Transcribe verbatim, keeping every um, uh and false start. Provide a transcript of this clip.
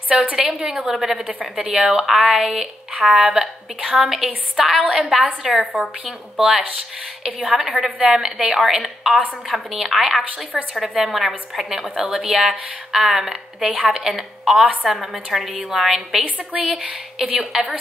So today I'm doing a little bit of a different video. I have become a style ambassador for PinkBlush. If you haven't heard of them, they are an awesome company. I actually first heard of them when I was pregnant with Olivia. Um, they have an awesome maternity line. Basically, if you ever